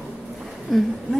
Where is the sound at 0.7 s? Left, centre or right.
Centre.